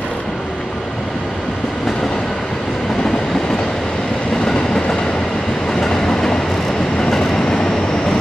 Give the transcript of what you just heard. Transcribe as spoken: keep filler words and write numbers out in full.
(no speech)